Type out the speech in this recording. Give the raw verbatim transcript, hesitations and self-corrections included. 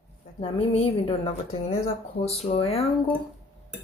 Na mimi hivi ndo ninavyotengeneza coleslaw yangu.